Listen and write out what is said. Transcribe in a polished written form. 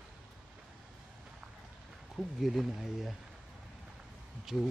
Ku gelinaya jawi.